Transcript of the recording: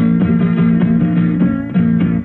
(no speech)